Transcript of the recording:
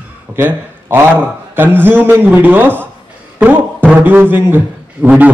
Okay, or consuming videos to producing videos.